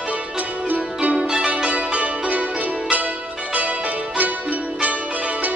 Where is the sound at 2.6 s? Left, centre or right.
Right.